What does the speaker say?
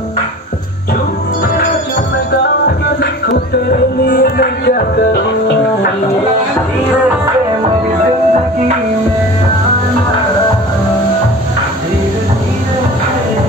धीरे से मेरी जिंदगी में आना, धीरे धीरे।